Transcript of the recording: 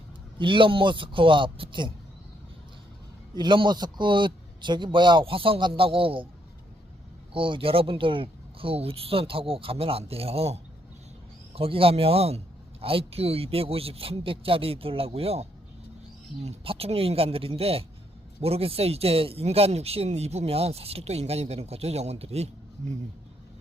일론 머스크와 푸틴. 일론 머스크 저기 뭐야 화성 간다고 그 여러분들 그 우주선 타고 가면 안 돼요. 거기 가면 IQ 250, 300짜리들하고요. 파충류 인간들인데 모르겠어요. 이제 인간 육신 입으면 사실 또 인간이 되는 거죠, 영혼들이.